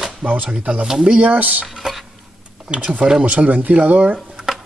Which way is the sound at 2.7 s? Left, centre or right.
Right.